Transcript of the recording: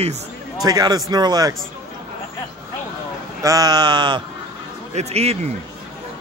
Take out a Snorlax. It's Eden.